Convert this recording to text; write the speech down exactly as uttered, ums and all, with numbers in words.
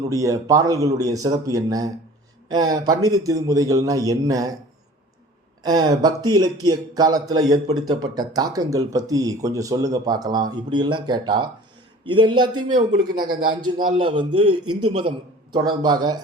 பாடல்களுடைய சிறப்பு என்ன, பன்னிரு திருமுறைகள்னால் என்ன, பக்தி இலக்கிய காலத்தில் ஏற்படுத்தப்பட்ட தாக்கங்கள் பற்றி கொஞ்சம் சொல்லுங்கள் பார்க்கலாம், இப்படியெல்லாம் கேட்டால் இது எல்லாத்தையுமே உங்களுக்கு நாங்கள் இந்த அஞ்சு நாளில் வந்து இந்து மதம் தொடர்பாக.